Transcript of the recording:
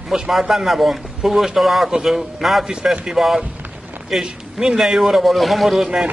Most már benne van fúvós találkozó, Narcisz Fesztivál, és minden jóra való homoródmentes.